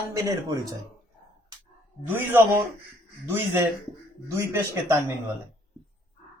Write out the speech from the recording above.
তানবিনের পরিচয়। দুই জবর, দুই জের, দুই পেশকে তানবিন বলে।